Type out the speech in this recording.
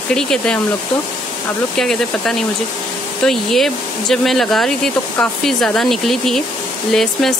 लकड़ी कहते हैं हम लोग, तो आप लोग क्या कहते हैं पता नहीं मुझे। तो ये जब मैं लगा रही थी तो काफ़ी ज़्यादा निकली थी लेस में।